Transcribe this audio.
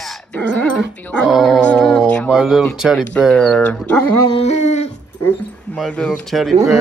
Oh, my little teddy bear. My little teddy bear.